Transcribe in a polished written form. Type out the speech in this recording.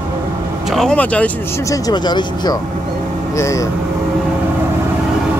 조금만 자르십시오. 10cm만 자르십시오. 예, 예.